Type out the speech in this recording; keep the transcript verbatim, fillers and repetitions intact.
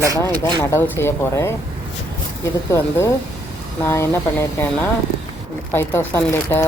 தான் இதை நடவு செய்ய போகிறேன். இதுக்கு வந்து நான் என்ன பண்ணியிருக்கேன்னா, five thousand litre.